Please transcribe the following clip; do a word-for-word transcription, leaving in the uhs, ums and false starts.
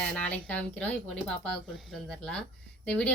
நாளைக்கு காமிக்கிறோம். இப்போ கொண்டு பாப்பாவுக்கு கொடுத்துட்டு வந்துடலாம். இந்த வீடியோ.